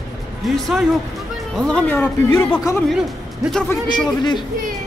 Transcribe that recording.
Nisa yok. Allah'ım ya Rabbim, yürü bakalım yürü. Ne tarafa gitmiş olabilir?